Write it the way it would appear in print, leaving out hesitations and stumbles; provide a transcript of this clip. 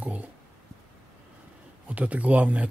Вот это главная.